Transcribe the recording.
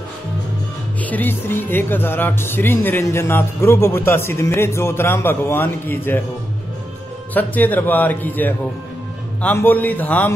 श्री श्री 1008 श्री निरंजन नाथ गुरु बबूता सिद्ध मेरे जोतराम भगवान की जय हो, सच्चे दरबार की जय हो, आंबोली धाम।